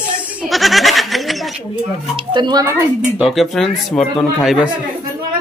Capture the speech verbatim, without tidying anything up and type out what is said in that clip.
ତ okay friends, ବର୍ତ୍ତମାନ ଖାଇବା।